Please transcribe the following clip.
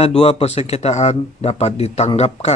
Dua persengketaan dapat ditanggapkan.